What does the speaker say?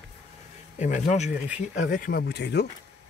Et maintenant, je vérifie avec ma bouteille d'eau.